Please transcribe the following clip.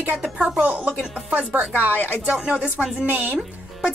We got the purple looking Fuzzbert guy. I don't know this one's name, but